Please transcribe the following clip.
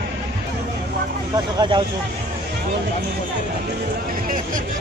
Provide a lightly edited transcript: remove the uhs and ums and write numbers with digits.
ସୁଖା ସୁଖା ଯାଉଛୁ।